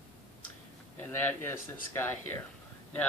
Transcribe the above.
And that is this guy here. Now,